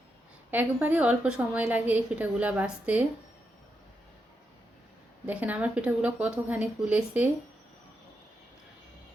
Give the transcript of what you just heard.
একবারে অল্প সময় লাগে এই পিঠাগুলা বাছতে। দেখেন আমার পিঠাগুলো কতখানি ফুলেছে।